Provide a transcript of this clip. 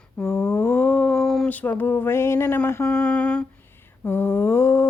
ఓం స్వభువే నమః. ఓం.